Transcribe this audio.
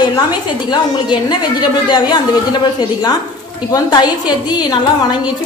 எல்லாமே சேர்த்திக்கலாம். உங்களுக்கு என்ன வெஜிடபிள் தேவையோ அந்த வெஜிடபிள் சேர்த்திக்கலாம். இப்போ வந்து தயிர் சேர்த்தி நல்லா வணங்கிடுச்சு.